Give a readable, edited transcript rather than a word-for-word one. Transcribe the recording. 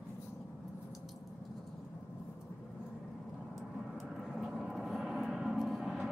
(no speech)